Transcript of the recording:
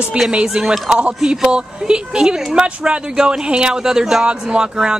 Be amazing with all people. He would much rather go and hang out with other dogs and walk around.